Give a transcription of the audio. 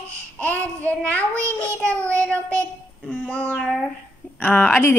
And now we need a little bit more. अलि।